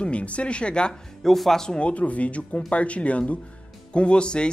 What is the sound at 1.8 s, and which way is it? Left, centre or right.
Speech, left.